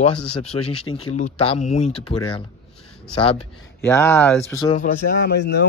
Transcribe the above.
Gosta dessa pessoa, a gente tem que lutar muito por ela, sabe? E as pessoas vão falar assim, ah, mas não.